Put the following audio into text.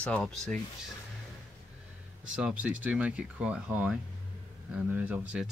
Saab seats. The Saab seats do make it quite high, and there is obviously a